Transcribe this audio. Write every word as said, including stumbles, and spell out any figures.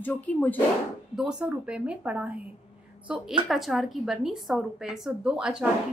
जो कि मुझे दो सौ रुपये में पड़ा है। सो एक अचार की बरनी सौ रुपये, सो दो अचार की।